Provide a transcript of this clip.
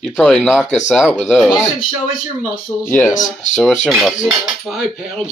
You'd probably knock us out with those. You can show us your muscles. Yes, show us your muscles. Yeah. 5 pounds.